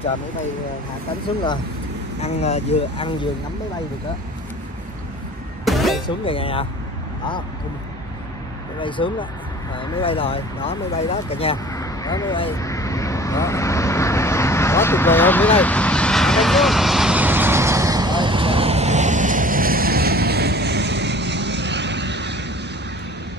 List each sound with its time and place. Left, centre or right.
2.2 s speech: left
5.7 s music: centre
6.0 s speech: left
8.8 s speech: left
12.4 s vehicle: centre; by 22.5 s right